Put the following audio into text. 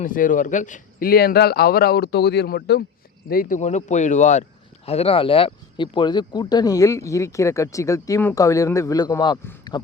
சேருவார்கள். இல்லை என்றால் அவர் அவர் தொகுதியில் மட்டும் ஜெயித்து கொண்டு போயிடுவார். அதனால் இப்பொழுது கூட்டணியில் இருக்கிற கட்சிகள் திமுகவிலிருந்து விலகுமா?